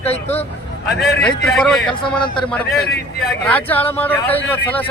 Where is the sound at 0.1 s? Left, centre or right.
Left.